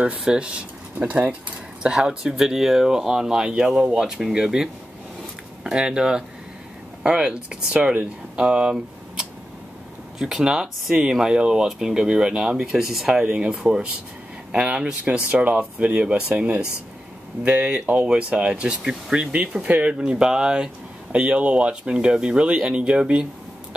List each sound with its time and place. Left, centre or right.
0.2 s speech: centre
1.8 s speech: centre
8.4 s a sound: centre
10.1 s speech: centre
20.0 s speech: centre